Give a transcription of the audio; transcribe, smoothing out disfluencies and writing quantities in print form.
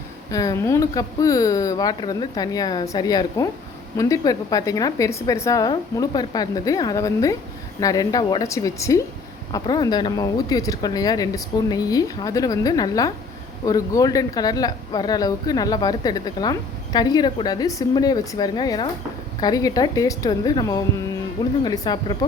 3 cup water வந்து தனியாக சரியாக இருக்கும். முந்திரி பருப்பு பார்த்திங்கன்னா பெருசு பெருசாக முழு பருப்பாக இருந்தது. அதை வந்து நான் ரெண்டாக உடச்சி வச்சு அப்புறம் அந்த நம்ம ஊற்றி வச்சுருக்கோம் இல்லையா 2 ஸ்பூன் நெய், அதில் வந்து நல்லா ஒரு கோல்டன் கலரில் வர்ற அளவுக்கு நல்லா வறுத்து எடுத்துக்கலாம். கருகிடக்கூடாது, சிம்மிலே வச்சு வருங்க. ஏன்னா கருகிட்டால் டேஸ்ட் வந்து நம்ம உளுந்தங்களி சாப்பிட்றப்போ.